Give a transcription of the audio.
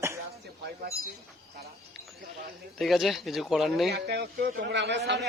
ঠিক আছে, কিছু করার নেই। তোমরা আমাদের সামনে।